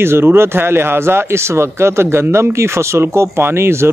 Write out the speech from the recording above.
ज़रूरत है, लिहाजा इस वक्त गंदम की फसल को पानी।